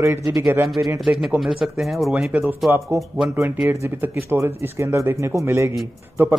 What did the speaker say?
और 8 GB के RAM variant देखने को मिल सकते हैं और वहीं पे दोस्तों आपको 128 GB तक की स्टोरेज इसके अंदर देखने को मिलेगी। तो।